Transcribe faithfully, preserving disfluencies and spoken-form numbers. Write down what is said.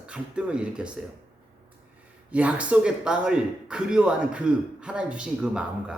갈등을 일으켰어요. 약속의 땅을 그리워하는 그 하나님 주신 그 마음과.